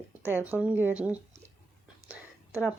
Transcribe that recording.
तयार करून घेऊयात. तर.